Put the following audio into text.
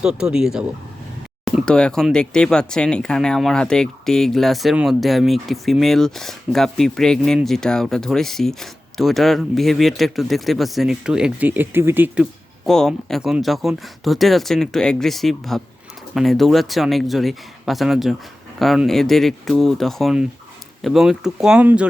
তথ্য দিয়ে যাব। তো এখন দেখতেই পাচ্ছেন এখানে আমার হাতে একটি গ্লাসের মধ্যে আমি একটি ফিমেল গাপ্পি প্রেগনেন্ট যেটা ওটা ধরেছি। তো ওটার বিহেভিয়ারটা একটু দেখতে পাচ্ছেন, একটু অ্যাক্টিভিটি একটু কম। এখন যখন ধরতে যাচ্ছেন একটু অ্যাগ্রেসিভ ভাব, মানে দৌড়াচ্ছে অনেক জোরে বাঁচানোর জন্য, কারণ এদের একটু তখন এবং একটু কম জোরে।